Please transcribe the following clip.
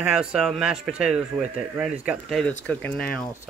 Have some mashed potatoes with it. Randy's got potatoes cooking now. So.